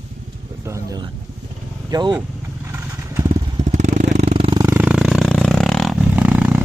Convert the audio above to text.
Jalan-jalan. Jauh.